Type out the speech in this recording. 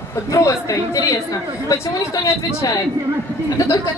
Вот просто интересно, почему никто не отвечает? Это только